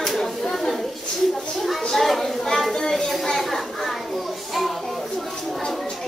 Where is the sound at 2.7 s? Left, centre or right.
Centre.